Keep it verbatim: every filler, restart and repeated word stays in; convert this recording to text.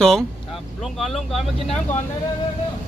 สง ครับลงก่อนลงก่อนมากินน้ำก่อนเร็วเร็วเร็วเร็ว